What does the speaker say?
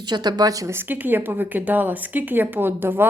Дівчата бачили, скільки я повикидала, скільки я поотдавала.